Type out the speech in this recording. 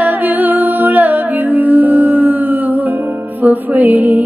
Love you for free.